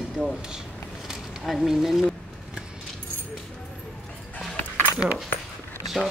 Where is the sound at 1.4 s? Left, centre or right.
Centre.